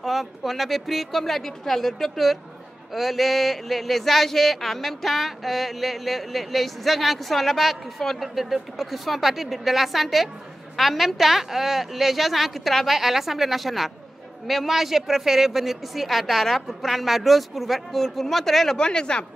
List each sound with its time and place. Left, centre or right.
0.0 s speech: centre
18.8 s a woman's voice: centre